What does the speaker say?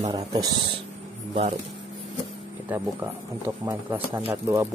500 baru. Kita buka untuk main kelas standar 2.